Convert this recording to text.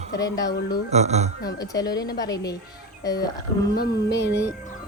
ഇത്രേ ഉണ്ടാവുള്ളൂ. ചിലര് തന്നെ പറയില്ലേ, ഉമ്മ ഉമ്മയാണ്.